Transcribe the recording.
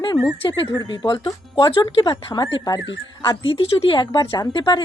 মুখ চেপে ধরবি বলতো? কজনকে বা থামাতে পারবি? আর দিদি যদি একবার জানতে পারে।